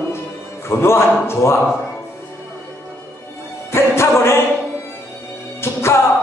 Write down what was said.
교묘한 조합. 펜타곤의 축하.